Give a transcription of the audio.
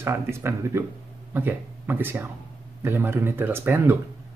Saldi, spendo di più. Ma che è? Ma che siamo? Delle marionette da spendo?